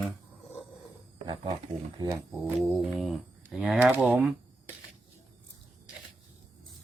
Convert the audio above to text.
แล้วก็ปรุงเครื่องปรุงเป็นไงครับผม